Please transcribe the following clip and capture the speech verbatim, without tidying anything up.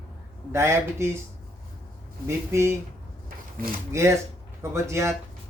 Diabetes, BP, gas, કબજિયાત.